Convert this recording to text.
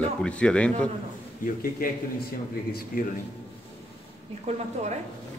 La pulizia dentro? No, no, no. E o que que é aquilo em cima, aquele respiro ali? Il colmatore?